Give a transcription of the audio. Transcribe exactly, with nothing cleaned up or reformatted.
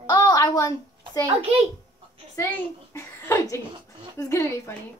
Oh, I won. Sing. Okay. Sing. Oh, jeez. This is gonna be funny.